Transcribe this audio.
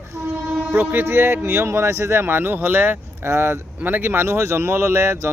প্ৰকৃতিয়ে এক নিয়ম বনাইছে যে মানুহ হ'লে, মানে কি, মানুহ হৈ জন্ম ল'লে।